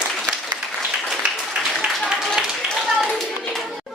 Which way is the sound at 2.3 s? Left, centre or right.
Centre.